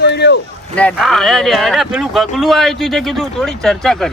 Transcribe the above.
હા, અરે, અરે, પેલું ગગલું આવ્યું હતું તે કીધું થોડી ચર્ચા કરી.